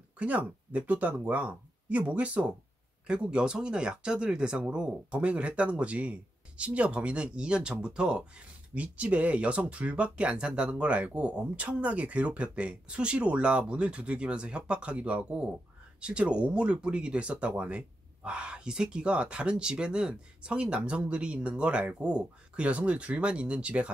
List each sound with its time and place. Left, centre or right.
0.2 s speech: centre